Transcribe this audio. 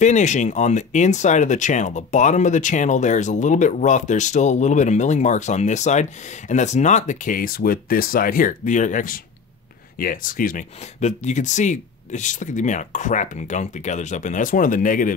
Finishing on the inside of the channel. The bottom of the channel there is a little bit rough. There's still a little bit of milling marks on this side, and that's not the case with this side here. Yeah, excuse me. But you can see, just look at the amount of crap and gunk that gathers up in there. That's one of the negative